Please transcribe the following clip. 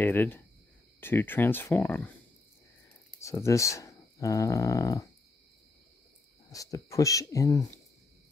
To transform. So this has to push in.